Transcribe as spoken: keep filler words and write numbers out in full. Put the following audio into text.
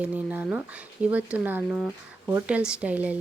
ನಾನು. ಇವತ್ತು ನಾನು ಹೋಟೆಲ್ ಸ್ಟೈಲಲ್ಲಿ.